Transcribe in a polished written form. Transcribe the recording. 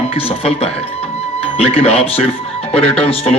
की सफलता है, लेकिन आप सिर्फ पर्यटन स्थलों।